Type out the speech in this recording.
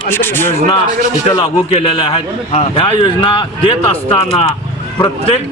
योजना इथं लागू केलेल्या आहेत. ह्या योजना देत असताना प्रत्येक.